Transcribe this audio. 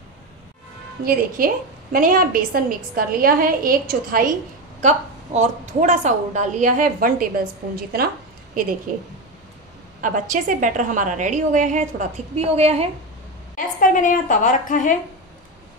ये देखिए, मैंने यहाँ बेसन मिक्स कर लिया है 1/4 कप और थोड़ा सा और डाल लिया है 1 टेबलस्पून जितना। ये देखिए, अब अच्छे से बैटर हमारा रेडी हो गया है, थोड़ा थिक भी हो गया है। गैस पर मैंने यहाँ तवा रखा है।